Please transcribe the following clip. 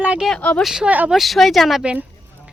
লাগে অবশ্যই অবশ্যই জানাবেন।